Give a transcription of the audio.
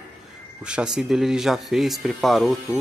O chassi dele ele já fez, preparou tudo.